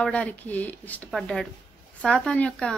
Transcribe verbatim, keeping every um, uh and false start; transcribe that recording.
అవడానికి ఇష్టపడ్డాడు. సాతాను యొక్క.